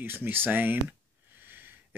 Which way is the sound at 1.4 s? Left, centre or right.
Right.